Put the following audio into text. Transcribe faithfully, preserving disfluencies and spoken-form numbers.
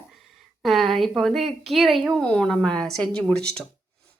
இப்போ வந்து கீரையும் நம்ம செஞ்சு முடிச்சிட்டோம்.